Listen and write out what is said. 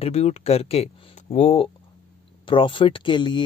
Contribute करके वो profit के लिए।